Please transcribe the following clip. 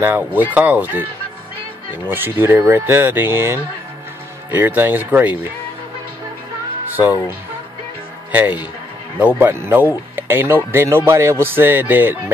Out what caused it. And once you do that right there, then everything is gravy. So, hey, nobody ever said that.